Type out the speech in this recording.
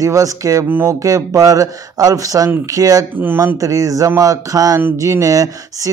दिवस के मौके पर अल्पसंख्यक मंत्री ज़मा खान जी ने।